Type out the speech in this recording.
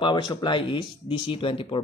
Power supply is DC 24.